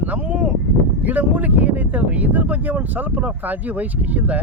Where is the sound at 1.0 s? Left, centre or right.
Right.